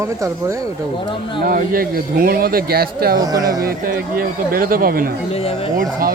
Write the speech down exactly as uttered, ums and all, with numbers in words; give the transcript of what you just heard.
হবে, তারপরে ওটা উঠবে। না, ওই যে ধুমোর মধ্যে গ্যাসটা ওখানে বেরোতে গিয়ে ও তো বেরোতে পারবে না। ওর।